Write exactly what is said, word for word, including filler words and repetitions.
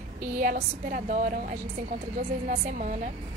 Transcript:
E elas super adoram, a gente se encontra duas vezes na semana.